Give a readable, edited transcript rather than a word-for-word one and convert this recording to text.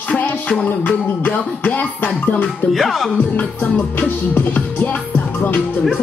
Trash on the really yo. Yes, I dumped them. Yeah. Push the limits, I'm a pushy bitch. Yes, I bumped them.